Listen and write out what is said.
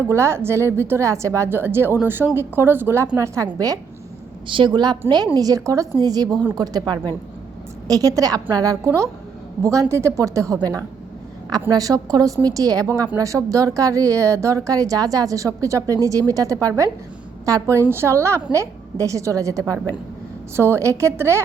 গুলা জেলের ভিতরে আছে বা যে আনুষঙ্গিক খরচগুলো আপনার থাকবে সেগুলো আপনি নিজের খরচ নিজেই বহন করতে পারবেন। এক্ষেত্রে আপনার আর কোনো ভোগান্তিতে পড়তে হবে না। আপনার সব খরচ মিটিয়ে এবং আপনার সব দরকারি দরকারি যা যা আছে সব কিছু আপনি নিজেই মেটাতে পারবেন। তারপর ইনশাল্লাহ আপনি দেশে চলে যেতে পারবেন। সো এক্ষেত্রে।